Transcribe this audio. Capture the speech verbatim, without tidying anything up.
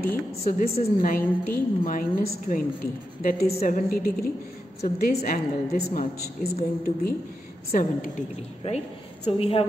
So this is ninety minus twenty, that is seventy degree. So this angle, this much, is going to be seventy degree, right? So we have